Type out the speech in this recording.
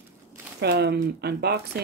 From unboxing.